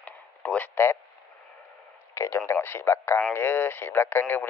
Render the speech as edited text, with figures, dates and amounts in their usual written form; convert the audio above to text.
Dua step. Okay, jom tengok seat belakang dia. Seat belakang dia boleh.